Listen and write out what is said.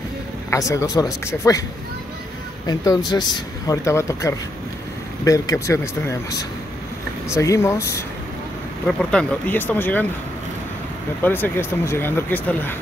Hace 2 horas que se fue. Entonces, ahorita va a tocar ver qué opciones tenemos. Seguimos reportando y ya estamos llegando. Me parece que ya estamos llegando. Aquí está la